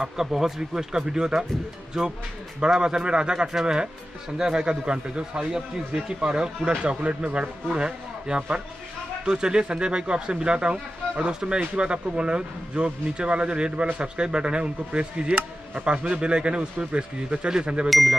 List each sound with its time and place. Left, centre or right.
0.0 s speech: centre
2.6 s speech: centre
17.8 s speech: centre